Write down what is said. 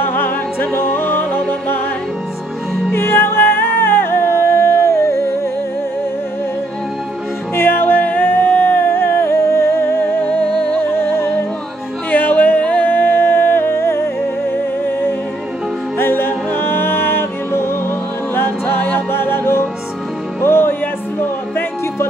Hearts and all of our minds. Yahweh, Yahweh, Yahweh. I love you, Lord. Lataya Balados. Oh, yes, Lord. Thank you for